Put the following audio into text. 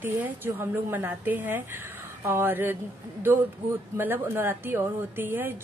है जो हम लोग मनाते हैं। और दो मतलब नवरात्रि और होती है।